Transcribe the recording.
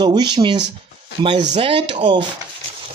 So which means my Z of